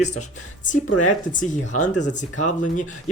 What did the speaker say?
Звісно ж, ці проекти, ці гіганти зацікавлені.